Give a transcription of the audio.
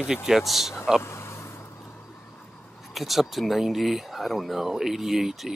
It gets up to 90, I don't know, 88,